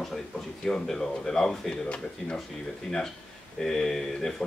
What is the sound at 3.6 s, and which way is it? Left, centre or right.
Speech, centre.